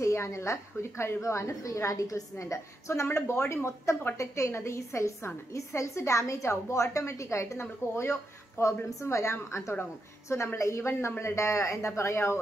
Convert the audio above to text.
ചെയ്യാനുള്ള ഒരു കഴിവാണ് ഫ്രീ റാഡിക്കൽസിനുണ്ട്. സോ നമ്മുടെ ബോഡി മൊത്തം പ്രൊട്ടക്ട് ചെയ്യുന്നത് ഈ സെൽസ് ആണ്. ഈ സെൽസ് ഡാമേജ് ആവുമ്പോൾ ഓട്ടോമാറ്റിക്കായിട്ട് നമുക്ക് ഓരോ പ്രോബ്ലംസും വരാൻ തുടങ്ങും. സോ നമ്മൾ ഈവൻ നമ്മളുടെ എന്താ പറയുക,